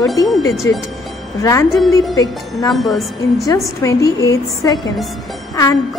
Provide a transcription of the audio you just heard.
13-digit randomly picked numbers in just 28 seconds and